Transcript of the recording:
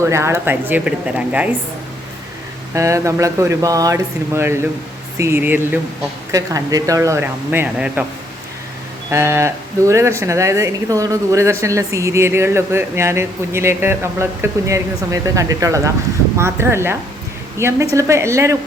ഒരാളെ പരിചയപ്പെടുത്തരാം ഗൈസ്. നമ്മളൊക്കെ ഒരുപാട് സിനിമകളിലും സീരിയലിലും ഒക്കെ കണ്ടിട്ടുള്ള ഒരമ്മയാണ് കേട്ടോ. ദൂരദർശൻ, അതായത് എനിക്ക് തോന്നുന്നു ദൂരദർശനിലെ സീരിയലുകളിലൊക്കെ ഞാൻ കുഞ്ഞിലേക്ക്, നമ്മളൊക്കെ കുഞ്ഞായിരിക്കുന്ന സമയത്ത് കണ്ടിട്ടുള്ളതാണ്. മാത്രമല്ല ഈ അമ്മ ചിലപ്പോൾ എല്ലാവരും